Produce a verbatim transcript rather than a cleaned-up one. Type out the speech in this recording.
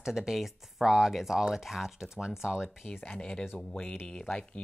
To the base, the frog is all attached. It's one solid piece and it is weighty. Like,